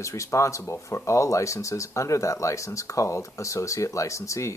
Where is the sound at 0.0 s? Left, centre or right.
Left.